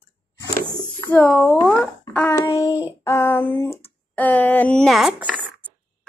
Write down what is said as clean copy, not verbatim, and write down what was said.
So I next.